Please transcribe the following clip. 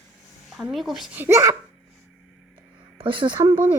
밤 7시. 으악! 벌써 3분의.